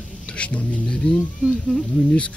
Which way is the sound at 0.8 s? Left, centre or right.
Left.